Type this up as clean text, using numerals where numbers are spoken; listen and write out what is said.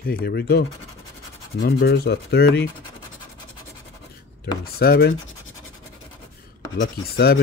Okay, here we go. Numbers are 30, 37, lucky 7.